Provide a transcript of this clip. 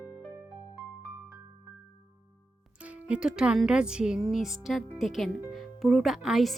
এত ঠান্ডা যে নিচটা দেখেন পুরোটা আইস।